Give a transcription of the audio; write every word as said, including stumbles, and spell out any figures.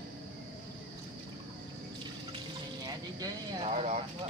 Nhẹ nhẹ chế chế. Rồi rồi.